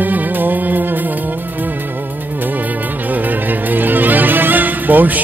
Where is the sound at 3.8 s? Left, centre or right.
Right.